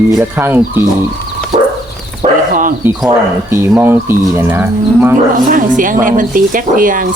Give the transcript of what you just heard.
ระฆังตี ตีฆ้อง ตีฆ้อง ตีมอง ตีนั่นนะ มัง ฟังเสียงแหน่ เพิ่นตีจักเทื่อ